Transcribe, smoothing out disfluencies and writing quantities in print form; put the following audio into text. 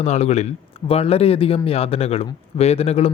നാളുകളിൽ വളരെയധികം യാതനകളും വേദനകളും.